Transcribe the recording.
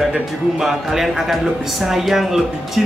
Berada di rumah, kalian akan lebih sayang, lebih cinta.